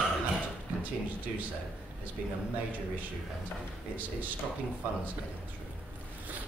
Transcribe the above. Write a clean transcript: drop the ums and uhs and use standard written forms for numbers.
And have to continue to do so has been a major issue, and it's stopping funds getting through.